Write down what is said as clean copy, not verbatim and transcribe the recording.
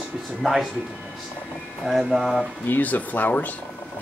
It's a nice bitterness. And you use the flowers?